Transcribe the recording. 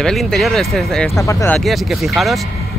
Se ve el interior de esta parte de aquí, así que fijaros.